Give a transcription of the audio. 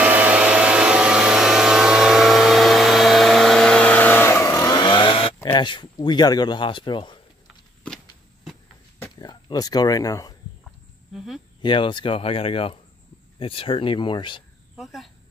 Ash, we got to go to the hospital. Yeah, let's go right now. Yeah, let's go. I got to go. It's hurting even worse. Okay.